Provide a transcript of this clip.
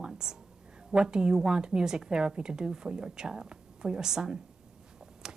Wants? What do you want music therapy to do for your child, for your son?